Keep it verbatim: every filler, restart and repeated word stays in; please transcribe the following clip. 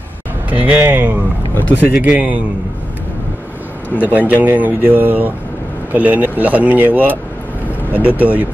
Okey geng, itu saja geng. Dah panjang geng video. Kalian lahan menyewa ada tu.